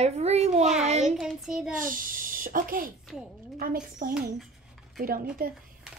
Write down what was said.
Everyone. Yeah, you can see the Shh, okay. Thing. I'm explaining. We don't need to.